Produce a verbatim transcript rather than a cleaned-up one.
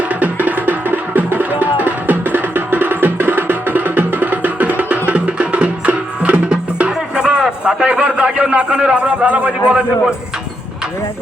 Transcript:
अरे शबास, आता एक बार जागेवर नाकाने रामराम झाला पाहिजे. बोलायचं बोल.